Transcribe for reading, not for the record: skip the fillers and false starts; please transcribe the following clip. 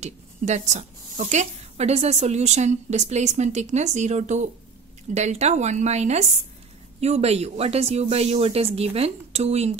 That's all. Okay. What is the solution? Displacement thickness 0 to delta 1 minus U by U. What is U by U? It is given 2 into